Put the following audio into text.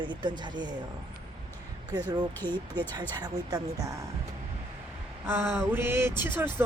있던 자리예요. 그래서 이렇게 이쁘게 잘 자라고 있답니다. 아, 우리 치솔소.